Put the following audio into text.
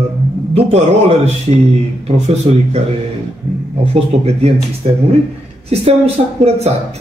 După Roller și profesorii care au fost obedienți sistemului, sistemul s-a curățat.